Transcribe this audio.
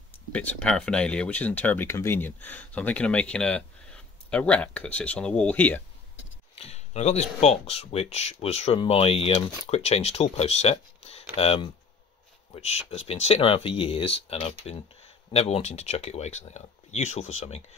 bits of paraphernalia, which isn't terribly convenient. So I'm thinking of making a rack that sits on the wall here. And I've got this box which was from my quick change toolpost set, which has been sitting around for years, and I've been never wanting to chuck it away because I think it's useful for something.